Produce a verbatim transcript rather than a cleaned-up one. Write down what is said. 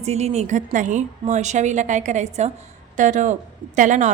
Easily निघत नाही. मग अशा वेळेला काय करायचं, तर त्याला नॉ.